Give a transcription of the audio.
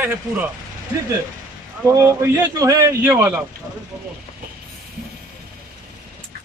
है पूरा, ठीक है। तो ये जो है ये वाला।